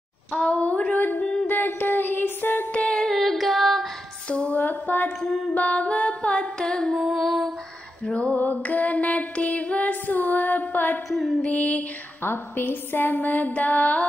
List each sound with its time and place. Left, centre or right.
0.3 s female singing: left
1.5 s a sound: left
2.7 s a sound: left
3.0 s female singing: centre
4.3 s a sound: left
5.2 s music: centre
5.5 s singing: left
7.0 s music: centre
8.4 s female singing: left
11.1 s music: centre
11.4 s music: left
12.2 s a sound: left